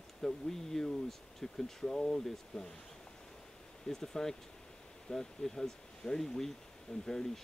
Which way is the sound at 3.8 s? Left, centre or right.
Centre.